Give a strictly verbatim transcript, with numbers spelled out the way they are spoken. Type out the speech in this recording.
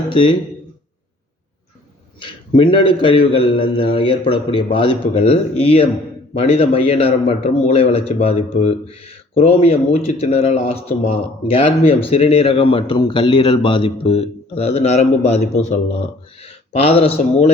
அடுத்து மின்னணு கழிவுகள் அந்த ஏற்படக்கூடிய பாதிப்புகள். ஈயம் மனித மைய நரம்பு மற்றும் மூளை வளர்ச்சி பாதிப்பு. குரோமியம் மூச்சு திணறல், ஆஸ்துமா. கேட்மியம் சிறுநீரகம் மற்றும் கல்லீரல் பாதிப்பு, அதாவது நரம்பு பாதிப்பும் சொல்லலாம். பாதரசம் மூளை.